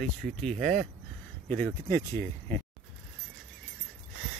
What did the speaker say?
स्वीटी है, ये देखो कितनी अच्छी है।